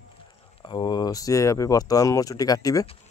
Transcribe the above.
ଆଉ ସିଏ ଏବେ ବର୍ତ୍ତମାନ ମୋ ଚୁଟି କାଟିବେ।